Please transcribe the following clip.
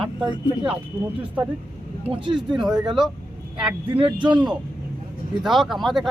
8 তারিখ থেকে আজ 29 তারিখ, 25 দিন হয়ে গেল। একদিনের জন্য বিধায়ক আমাদের।